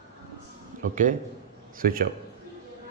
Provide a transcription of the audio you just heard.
Okay, switch off.